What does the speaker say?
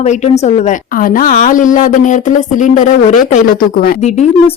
வெயிட்டுன்னு சொல்லுவேன். ஆனா ஆள் இல்லாத நேரத்துல சிலிண்டரை ஒரே கையில தூக்குவேன். திடீர்னு.